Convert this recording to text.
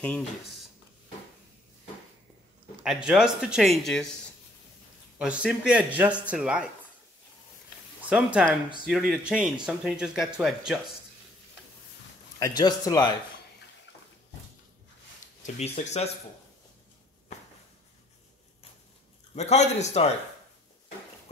Changes. Adjust to changes or simply adjust to life. Sometimes you don't need to change. Sometimes you just got to adjust. Adjust to life to be successful. My car didn't start.